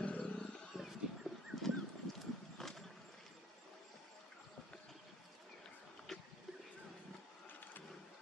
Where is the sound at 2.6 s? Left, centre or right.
Centre.